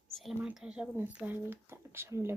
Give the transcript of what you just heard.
Selam arkadaşlar, bugün sizlerle birlikte akşam vlog.